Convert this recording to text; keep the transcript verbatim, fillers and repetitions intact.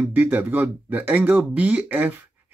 Theta, because the angle B F.